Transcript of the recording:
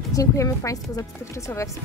Dziękujemy Państwu za dotychczasowe wsparcie.